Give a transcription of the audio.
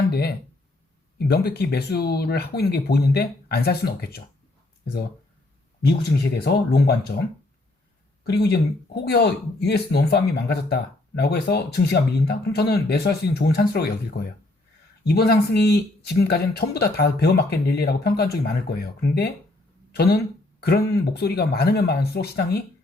한데 명백히 매수를 하고 있는 게 보이는데 안 살 수는 없겠죠. 그래서 미국 증시에 대해서 long 관점. 그리고 이제 혹여 US non-farm이 망가졌다라고 해서 증시가 밀린다? 그럼 저는 매수할 수 있는 좋은 찬스로 여길 거예요. 이번 상승이 지금까지는 전부 다 bear market rally라고 평가한 쪽이 많을 거예요. 근데 저는 그런 목소리가 많으면 많을수록 시장이